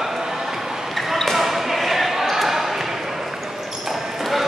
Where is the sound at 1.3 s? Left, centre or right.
Centre.